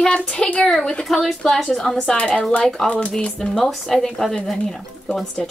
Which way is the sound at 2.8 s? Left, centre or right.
Left.